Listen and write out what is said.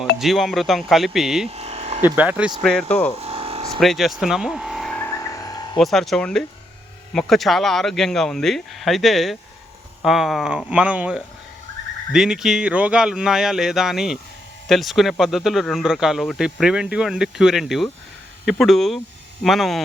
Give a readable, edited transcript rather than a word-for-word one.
జీవామృతం కలిపి ఈ battery స్ప్రేయర్తో spray చేస్తున్నాము. ఓసారి చూడండి, మొక్క చాలా ఆరోగ్యంగా ఉంది. అయితే మనం దీనికి రోగాలు ఉన్నాయా లేదా అని తెలుసుకునే పద్ధతులు రెండు రకాలు. ఒకటి ప్రివెంటివ్ అండ్ క్యూరెంటివ్. ఇప్పుడు మనం